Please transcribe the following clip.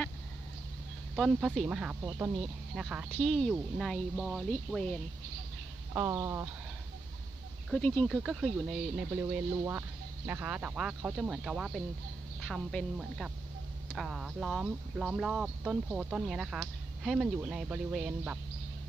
ต้นพระศรีมหาโพธิ์ต้นนี้นะคะ ที่อยู่ในบริเวณ คือจริงๆก็คืออยู่ในบริเวณรั้วนะคะ แต่ว่าเขาจะเหมือนกับว่าเป็นทำเป็นเหมือนกับ ล้อมรอบต้นโพต้นนี้นะคะ ให้มันอยู่ในบริเวณแบบ